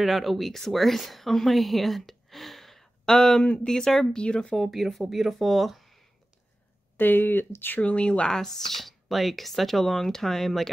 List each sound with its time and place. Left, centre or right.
0.0 s speech: centre; by 4.6 s left
4.6 s speech: centre
7.0 s speech: left
7.8 s speech: left
8.4 s speech: centre